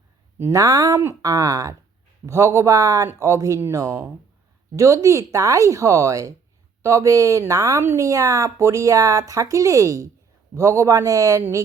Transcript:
নাম আর ভগবান অভিন্ন। যদি তাই হয়, তবে নাম নিয়া পড়িয়া থাকিলেই ভগবানের।